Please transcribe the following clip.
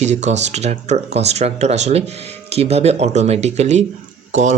যে কনস্ট্রাক্টর আসলে কিভাবে অটোমেটিক্যালি কল।